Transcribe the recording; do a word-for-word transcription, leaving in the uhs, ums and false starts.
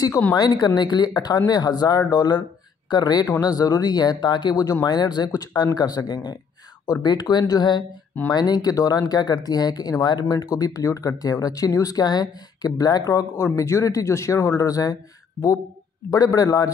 को माइन करने के लिए अठानवे हज़ार डॉलर का रेट होना ज़रूरी है ताकि वो जो माइनर्स हैं कुछ अर्न कर सकेंगे। और बिटकॉइन जो है माइनिंग के दौरान क्या करती है कि इन्वायरमेंट को भी पोल्यूट करती है। और अच्छी न्यूज़ क्या है कि ब्लैक रॉक और मेजोरिटी जो शेयर होल्डर्स हैं वो बड़े बड़े लार्ज।